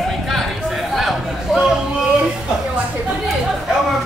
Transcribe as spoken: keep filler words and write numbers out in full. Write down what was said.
Cara, hein? Sério mesmo? Eu achei bonito. É uma.